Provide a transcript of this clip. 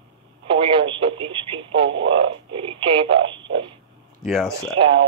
careers that these people gave us. And yes.